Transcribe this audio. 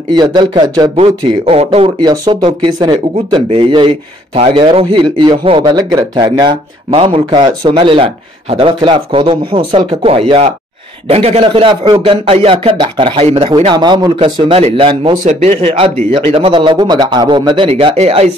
Iyo dalka Jabuuti oo dhowr iyo 30kii sane ugu dambeeyey taageero hiil iyo hooba la garab taagnaa maamulka Somaliland. Haddaba khilaafkoodu muxuu salka ku hayaa? Dhanka kale, khilaaf xoogan ayaa ka dhex qarxay madaxweynaha maamulka Somaliland Muuse Biixi Cabdi iyo ciidamada lagu magacaabo madaniga ee.